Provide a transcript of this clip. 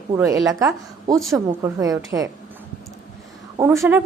পুরো এলাকা উৎসবমুখর হয়ে ওঠে। অনুষ্ঠানের।